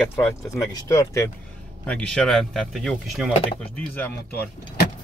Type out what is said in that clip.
Rajta, ez meg is történt, meg is jelent, tehát egy jó kis nyomatékos dízelmotor.